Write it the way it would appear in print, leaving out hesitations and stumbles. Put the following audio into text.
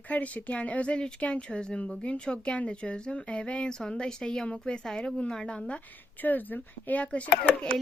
Karışık yani özel üçgen çözdüm bugün. Çokgen de çözdüm ve en sonunda işte yamuk vesaire bunlardan da çözdüm. Yaklaşık 40-50